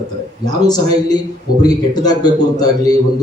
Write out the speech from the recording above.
ಯಾರೂ ಸಹ ಇಲ್ಲಿ ಒಬ್ಬರಿಗೆ ಕೆಟ್ಟದಾಗಬೇಕು ಅಂತಾಗಲಿ ಒಂದು.